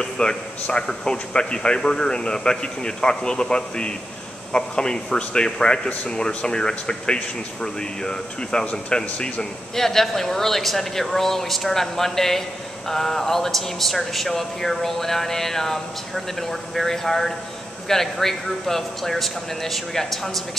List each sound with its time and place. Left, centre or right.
0.0 s speech: left
9.8 s speech: centre